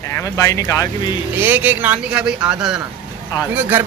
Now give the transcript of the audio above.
अहमद भाई ने कहा कि भाई एक एक नान नहीं खाए भाई, आधा आधा नान, क्योंकि घर।